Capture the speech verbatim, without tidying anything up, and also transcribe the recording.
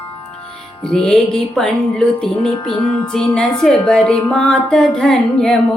రేగి పండ్లు తినిపించిన శబరిమాత ధన్యము.